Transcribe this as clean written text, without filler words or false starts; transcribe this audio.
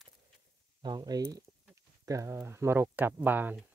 ដងអីក៏មករកកាប់បាន។